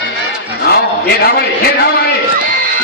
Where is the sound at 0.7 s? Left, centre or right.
Left.